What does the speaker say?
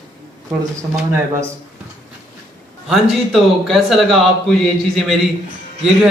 थोड़ा सा सामान है बस। हाँ जी, तो कैसा लगा आपको ये चीज़ें मेरी? ये जो है।